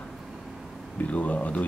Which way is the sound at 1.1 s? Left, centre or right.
Left.